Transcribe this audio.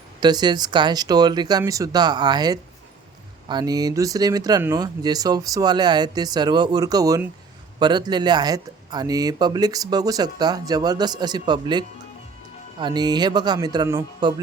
तसेच काही स्टॉल रिकामीसुद्धा आहेत. आणि दुसरे मित्रांनो, जे शॉप्सवाले आहेत ते सर्व उरकवून परतलेले आहेत. आणि पब्लिक्स बघू शकता, जबरदस्त अशी पब्लिक. आणि हे बघा मित्रांनो, पब्लिक.